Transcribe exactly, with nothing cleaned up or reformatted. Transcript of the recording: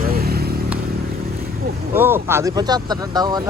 ഓ, അതിപ്പോ ചത്തിട്ടുണ്ടാവുമല്ലോ.